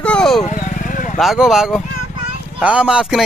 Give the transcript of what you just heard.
भागो भागो भागो। हाँ मास्क नहीं।